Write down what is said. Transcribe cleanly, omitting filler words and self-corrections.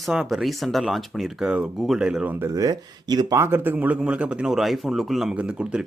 இப்போ ரீசெண்டாக லான்ச் பண்ணியிருக்க கூகுள் டைலர் வந்துருது. இது பார்க்கறதுக்கு முழுக்க முழுக்க பார்த்தீங்கன்னா ஒரு ஐஃபோன் லுக்கில் நமக்கு வந்து கொடுத்துருக்காங்க.